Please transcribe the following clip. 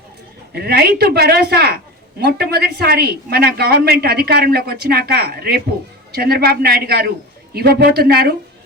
రైతు భరోసా మొట్టమొదటిసారి మన గవర్నమెంట్ అధికారంలోకి వచ్చినాక రేపు చంద్రబాబు నాయుడు గారు ఇవ్వబోతున్నారు.